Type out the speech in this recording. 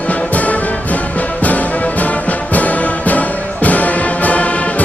(no speech)